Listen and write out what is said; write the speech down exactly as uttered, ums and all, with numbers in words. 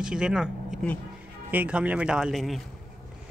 चीज़ें ना इतनी एक गमले में डाल देनी है।